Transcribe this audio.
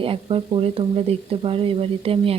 একবার পরে তোমরা দেখতে পারো। এবারেতে আমি।